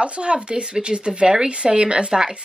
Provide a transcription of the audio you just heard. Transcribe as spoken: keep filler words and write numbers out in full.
I also have this, which is the very same as that,